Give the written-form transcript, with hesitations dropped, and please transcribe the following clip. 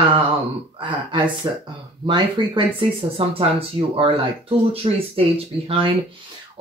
as my frequency. So sometimes you are like 2-3 stage behind.